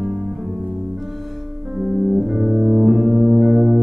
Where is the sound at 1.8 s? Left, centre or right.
Centre.